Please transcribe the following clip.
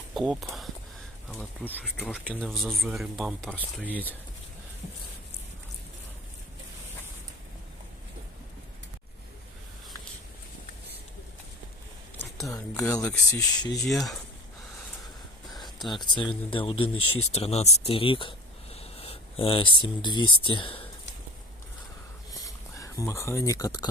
Коп, але тут щось трошки не в зазорі бампер стоїть. Так, Galaxy ще є. Так, це він іде 1,6, 13 рік, 7200. Механіка.